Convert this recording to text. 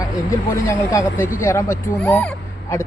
എങ്കിൽ പോലും ഞങ്ങൾക്ക് അകത്തേക്ക് കയറാൻ പറ്റുമെന്നോ.